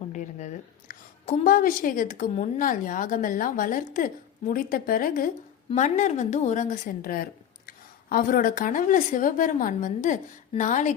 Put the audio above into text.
கொண்டிருந்தது. கும்பாபிஷேகத்துக்கு முன்னால் யாகமெல்லாம் வளர்த்து முடித்த பிறகு மன்னர் வந்து உறங்க சென்றார். அவரோட கனவுல சிவபெருமான் வந்து நாளை